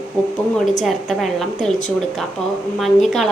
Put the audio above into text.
ഉപ്പും കൂടി ചേർത്ത വെള്ളം തെളിച്ച് കൊടുക്കുക. അപ്പോൾ മഞ്ഞ.